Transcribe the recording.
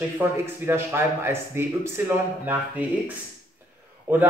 von x wieder schreiben als dy nach dx. Und